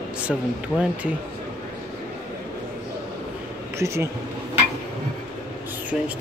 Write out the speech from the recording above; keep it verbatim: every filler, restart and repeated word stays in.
seven twenty. Pretty strange.